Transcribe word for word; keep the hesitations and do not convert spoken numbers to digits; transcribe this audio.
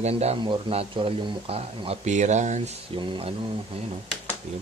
Ganda, more natural yung mukha, yung appearance, yung ano, ayun oh.